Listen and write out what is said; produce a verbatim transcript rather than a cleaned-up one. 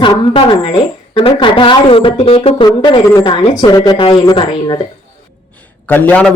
സംഭവങ്ങളെ നമ്മൾ കഥാരൂപത്തിലേക്ക് കൊണ്ടുവരുന്നതാണ് ചെറുകഥ എന്ന് പറയുന്നത്. കല്യാണ.